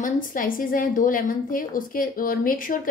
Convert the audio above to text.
Lemon slices हैं, 2 lemon थे उसके, और मेक श्योर।